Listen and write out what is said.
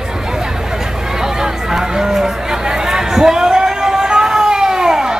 Aduh. Suaranya mana?